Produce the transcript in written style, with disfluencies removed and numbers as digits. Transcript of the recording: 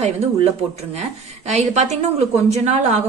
வந்து உள்ள போட்டுருங்க. இது பாத்தீங்கன்னா உங்களுக்கு கொஞ்ச நாள் ஆக.